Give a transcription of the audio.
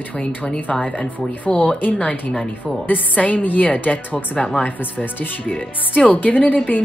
Between 25 and 44 in 1994, the same year Death Talks About Life was first distributed. Still, given it had been